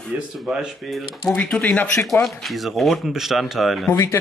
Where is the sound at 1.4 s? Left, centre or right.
Centre.